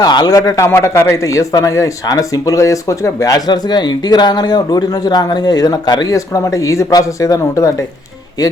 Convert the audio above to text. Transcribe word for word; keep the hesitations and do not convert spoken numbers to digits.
ఆలుగడ్డ టమాటా కర్రీ అయితే చేస్తాను. ఇక చాలా సింపుల్గా చేసుకోవచ్చు. బ్యాచిలర్స్గా ఇంటికి రాగానే, డ్యూటీ నుంచి రాగానే ఏదైనా కర్రీ చేసుకున్నామంటే ఈజీ ప్రాసెస్ ఏదైనా ఉంటుందంటే. ఇక.